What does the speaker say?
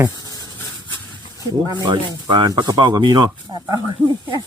โอ้ ปลากระเป้าก็มีเนาะ ปลาเป้าก็มี